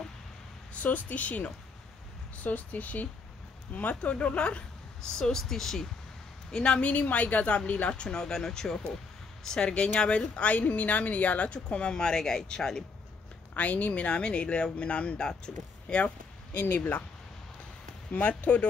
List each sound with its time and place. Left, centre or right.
0.8 s speech: left
5.1 s speech: centre
6.8 s speech: left
7.9 s speech: centre
11.9 s speech: centre
13.6 s speech: left
16.5 s speech: left
18.1 s speech: left